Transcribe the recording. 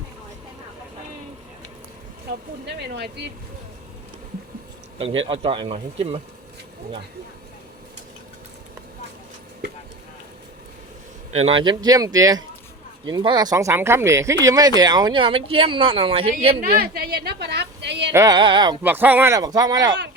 เขาปุ่นได้ไหมหน่อยสิ ต้องเฮ็ดเอาจอยหน่อยให้จิ้มไหม ไอ้หน่อยเข้มๆเตี๋ย กินเพราะสองสามคำนี่คืออิ่มไม่เตี๋ยเอาเนี่ยมันเข้มเนาะหน่อย ใจเย็น เข้มๆเตี๋ย นะใจเย็นนะประดับใจเย็น เออเออเออบักท่องมาแล้วบักท่องมาแล้ว